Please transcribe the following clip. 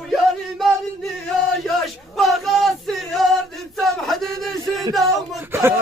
يا لمال النياش وغاسي أرض تسامح دي.